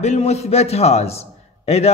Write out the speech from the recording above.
بالمثبت has، إذا.